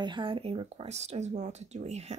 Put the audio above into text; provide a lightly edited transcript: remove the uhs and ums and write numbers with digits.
I had a request as well to do a hand.